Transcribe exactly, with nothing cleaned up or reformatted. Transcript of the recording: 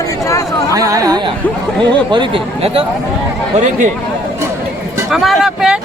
આયા આયા આયા હું હું ફરીથી, નહીં તો ફરીથી. हमारा पेट.